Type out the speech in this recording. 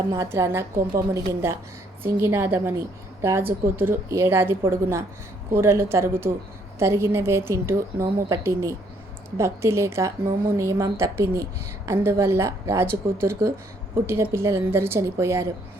మాత్రాన కొంప మునిగిందా? సింగినాదమని రాజు కూతురు ఏడాది పొడుగునా కూరలు తరుగుతూ, తరిగినవే తింటూ నోము పట్టింది. భక్తి లేక నోము నియమం తప్పింది. అందువల్ల రాజు కూతురుకు పుట్టిన పిల్లలందరూ చనిపోయారు.